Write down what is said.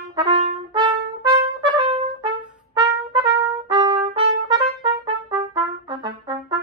(no speech)